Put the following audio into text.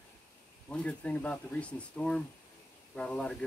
One good thing about the recent storm, brought a lot of good.